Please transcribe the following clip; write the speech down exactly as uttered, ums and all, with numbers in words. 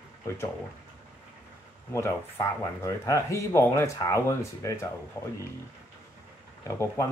去做。咁我就發勻佢，睇下希望咧炒嗰陣時咧就可以有個均。